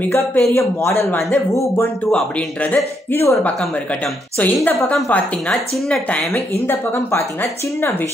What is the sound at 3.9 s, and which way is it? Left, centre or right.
Speech, left.